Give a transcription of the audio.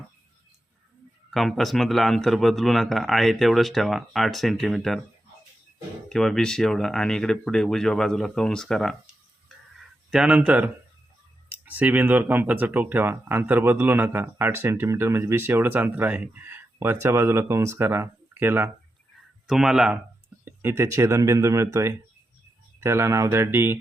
कंपासमधलं अंतर बदलू नका, आहे तेवढंच ठेवा, 8 सेंटीमीटर किंवा BC एवढं. आणि इकडे पुढे उजव्या बाजूला कंस करा. त्यानंतर सी बिंदूवर कंपासचं टोक ठेवा, अंतर बदलू नका, 8 सेंटीमीटर म्हणजे BC एवढंच अंतर आहे. वरच्या बाजूला कंस करा. केला. तुम्हाला इथे छेदनबिंदू मिळतोय, त्याला नाव द्या डी.